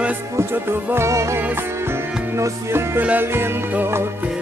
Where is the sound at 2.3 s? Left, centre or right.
Right.